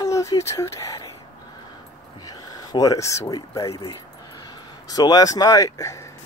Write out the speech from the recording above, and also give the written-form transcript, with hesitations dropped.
I love you too, Daddy. What a sweet baby. So last night,